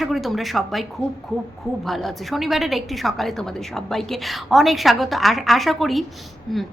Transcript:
আশা করি তোমরা সবাই খুব খুব খুব ভালো আছো। শনিবারের একটি সকালে তোমাদের সবাইকে অনেক স্বাগত। আশা করি।